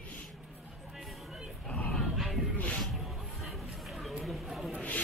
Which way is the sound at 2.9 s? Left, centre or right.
Centre.